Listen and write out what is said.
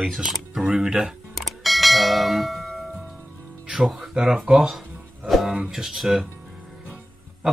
Latest Brooder truck that I've got, just to have